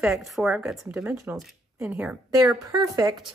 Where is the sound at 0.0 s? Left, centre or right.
Centre.